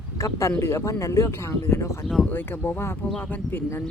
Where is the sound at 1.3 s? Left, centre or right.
Left.